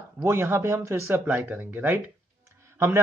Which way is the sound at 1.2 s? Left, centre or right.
Right.